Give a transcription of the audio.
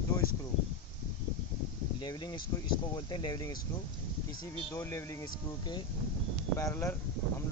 दो screw, levelling screw, इसको बोलते हैं लेवलिंग स्क्रू। किसी भी दो लेवलिंग स्क्रू के पैरेलल हम।